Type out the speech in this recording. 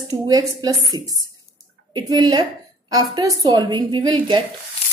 2x plus 6. It will left. After solving, we will get.